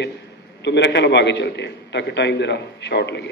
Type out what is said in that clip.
तो मेरा ख्याल अब आगे चलते हैं ताकि टाइम ज़रा शॉर्ट लगे।